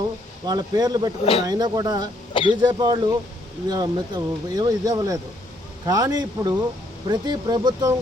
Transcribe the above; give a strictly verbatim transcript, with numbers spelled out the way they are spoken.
వాళ్ళ పేర్లు పెట్టుకున్నారు. అయినా కూడా బీజేపీ వాళ్ళు ఏమో ఇది అవ్వలేదు. కానీ ఇప్పుడు ప్రతి ప్రభుత్వం.